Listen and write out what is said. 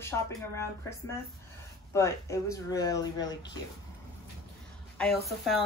Shopping around Christmas, but it was really, really cute. I also found